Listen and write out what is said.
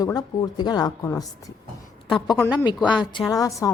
కూడా పూర్తిగా లాక్కొని వస్తుంది. తప్పకుండా మీకు చాలా.